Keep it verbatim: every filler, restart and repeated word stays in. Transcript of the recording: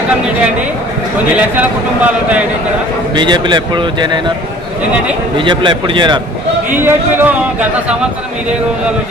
Community అండి, కొన్ని లక్షల కుటుంబాలు ఉంటాయండి ఇక్కడ. బీజేపీలో ఎప్పుడు జాయిన్ అయినారు? ఏంటండి? బీజేపీలో ఎప్పుడు చేరారు? బీజేపీలో గత సంవత్సరం ఇదే రోజులలో.